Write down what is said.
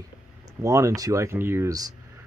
Wanted to, I can use